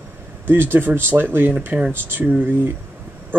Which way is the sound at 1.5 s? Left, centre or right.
Right.